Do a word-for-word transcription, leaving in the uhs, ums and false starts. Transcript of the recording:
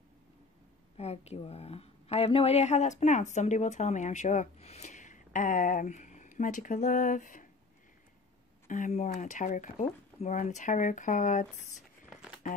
Bagua. I have no idea how that's pronounced. Somebody will tell me, I'm sure. Um, Magical Love. Um, more on the tarot. Oh, more on the tarot cards.